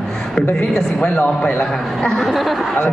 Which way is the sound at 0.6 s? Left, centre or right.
Centre.